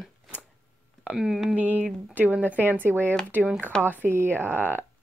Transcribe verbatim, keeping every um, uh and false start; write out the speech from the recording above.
Me doing the fancy way of doing coffee, uh,